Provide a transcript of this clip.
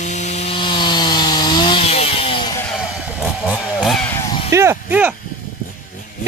Here, here.